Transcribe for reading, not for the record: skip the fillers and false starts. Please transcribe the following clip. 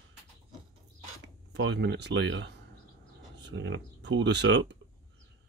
5 minutes later, so we're going to pull this up.